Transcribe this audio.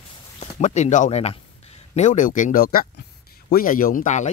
Mít Indo này nè, nếu điều kiện được á, quý nhà vườn chúng ta lấy.